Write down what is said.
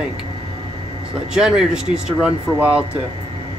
So that generator just needs to run for a while to